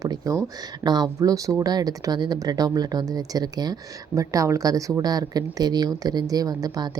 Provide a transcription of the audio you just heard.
பிடிக்கும். நான் அவ்வளோ சூடாக எடுத்துகிட்டு வந்து இந்த ப்ரெட் ஆம்லெட் வந்து வச்சுருக்கேன். பட் அவளுக்கு அது சூடாக இருக்குதுன்னு தெரியும். தெரிஞ்சே வந்து.